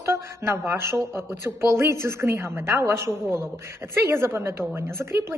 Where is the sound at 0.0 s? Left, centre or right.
Right.